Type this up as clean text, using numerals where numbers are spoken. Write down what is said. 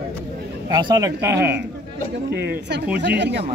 ऐसा लगता है कि फौजी।